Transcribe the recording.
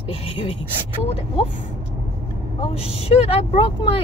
Behaving. Oh, woof. Oh shoot, I broke my